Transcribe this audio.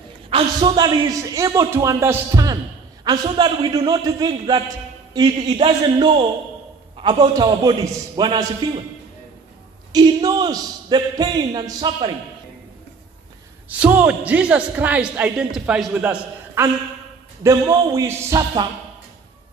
And so that he is able to understand, and so that we do not think that he doesn't know about our bodies. Bwana asifiwe. He knows the pain and suffering. So Jesus Christ identifies with us. And the more we suffer,